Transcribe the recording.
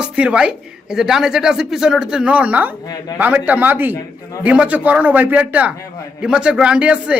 অস্থির ভাই। এই যে ডানে যেটা আছে পিছনে ওটা নর না, বামেরটা মাদি। ডিম বাচ্চা করানো ভাই পেয়ারটা, ডিম বাচ্চা গ্যারান্টি আছে।